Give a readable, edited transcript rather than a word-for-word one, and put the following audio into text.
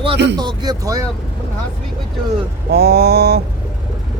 ว่าถ้าต่อเกียร์ถอยอะมันหาสวิตช์ไม่เจอ อ๋อ